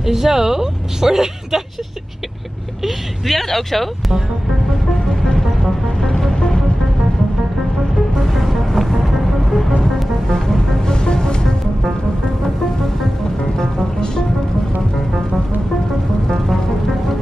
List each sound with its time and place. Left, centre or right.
0.0 s a woman's voice: centre
2.8 s speech: centre
4.9 s music: centre
5.9 s music: centre
6.3 s music: left
8.2 s music: centre
10.9 s music: left
13.6 s music: centre